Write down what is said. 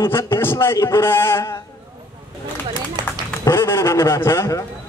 त्यसलाई पुरा। धेरै धेरै धन्यवाद छ।